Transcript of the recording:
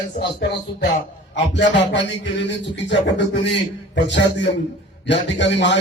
असताना सुद्धा आपल्या बापांनी केलेली चुकीच्या पद्धतीने पक्षात या ठिकाणी.